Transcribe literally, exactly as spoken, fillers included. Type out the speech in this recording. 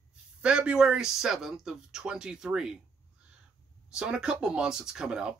February seventh of twenty-three. So in a couple months it's coming up.